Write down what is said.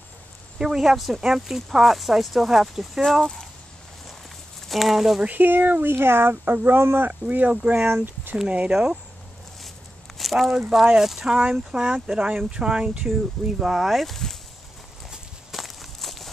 Here we have some empty pots I still have to fill. And over here we have a Roma Rio Grande tomato, followed by a thyme plant that I am trying to revive.